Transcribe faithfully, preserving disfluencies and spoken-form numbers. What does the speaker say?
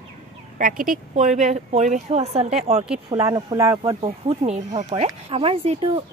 প্ৰাকৃতিক পৰিৱেশ পৰিৱেশেও আচলতে অৰ্কিড ফুলা নুফুলাৰ ওপৰত বহুত নিৰ্ভৰ কৰে। আমাৰ যিটো।